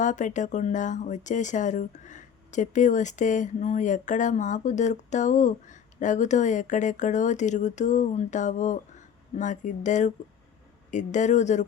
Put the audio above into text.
పెట్టకుండా వచ్చేశారు. చెప్పి వస్తే నువ్వు ఎక్కడ మాకు దొరుకుతావు? రఘుతో ఎక్కడెక్కడో తిరుగుతూ ఉంటావో మాకిద్దరూ దొరుకుతారు.